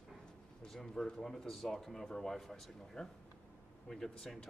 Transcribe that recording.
Resume vertical limit. This is all coming over a Wi-Fi signal here. We can get the same